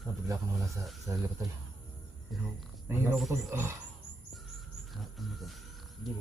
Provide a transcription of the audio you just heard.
Bigla ako nawala sa sarili ko, tol. Pero Nahihilo ko, tol. Ano to? Hindi.